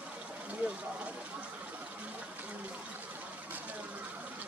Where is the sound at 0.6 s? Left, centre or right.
Right.